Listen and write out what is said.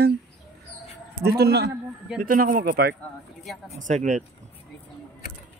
Dito na ako magpa-park. Oo, sige, diyan ka na. Saglit. Wait lang.